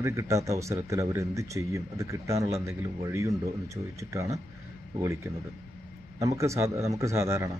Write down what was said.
കിട്ടാത്ത അവസരത്തിൽ അവരെന്ത് ചെയ്യും, അത് കിട്ടാനുള്ള എന്തെങ്കിലും വഴിയുണ്ടോ എന്ന് ചോദിച്ചിട്ടാണ് വിളിക്കുന്നത്. നമുക്ക് സാധാരണ.